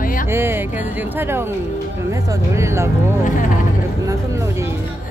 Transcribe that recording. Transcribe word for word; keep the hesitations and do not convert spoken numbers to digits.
예, 그래서 지금 촬영 좀 해서 올리려고. 어, 그랬구나, 손놀이.